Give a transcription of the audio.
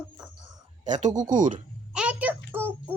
এত কুকুর? এত কুকুর।